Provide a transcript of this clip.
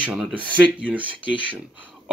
Or the fake unification.